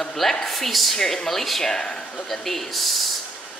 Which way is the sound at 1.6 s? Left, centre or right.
Centre.